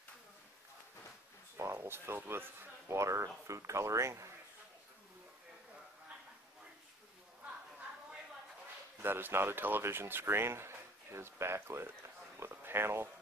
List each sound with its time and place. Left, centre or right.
1.6 s speech: right
9.0 s speech: right